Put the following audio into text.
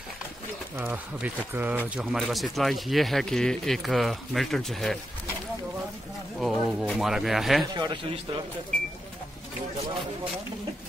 अभी तक जो हमारे पास इतला ये है कि एक मिलिटेंट जो है वो मारा गया है।